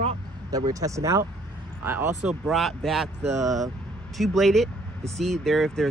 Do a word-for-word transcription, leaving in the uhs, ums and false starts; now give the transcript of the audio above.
That we're testing out. I also brought back the two-bladed to see there if there's